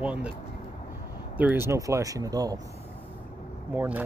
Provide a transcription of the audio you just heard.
One that there is no flashing at all. More than that.